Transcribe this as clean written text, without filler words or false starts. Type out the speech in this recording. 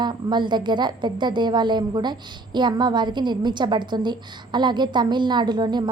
మల్ దగ్గర పెద్ద దేవాలయం కూడా ఈ అమ్మవారికి నిర్మించబడుతుంది. అలాగే తమిళనాడులోని.